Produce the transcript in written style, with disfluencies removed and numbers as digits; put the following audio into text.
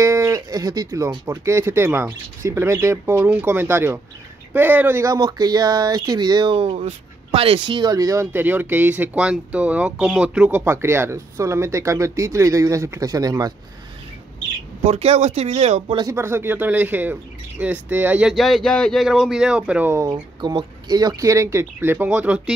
Ese título? ¿Por qué este tema? Simplemente por un comentario. Pero digamos que ya este video es parecido al video anterior que hice, cuánto, ¿no? Como trucos para criar. Solamente cambio el título y doy unas explicaciones más. ¿Por qué hago este video? Por la simple razón que yo también le dije, ayer ya he grabado un video, pero como ellos quieren que le ponga otros títulos.